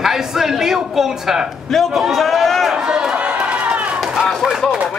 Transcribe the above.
还是6公尺？ 6公尺。啊，所以说我们。